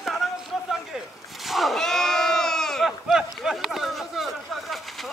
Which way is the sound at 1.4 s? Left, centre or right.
Centre.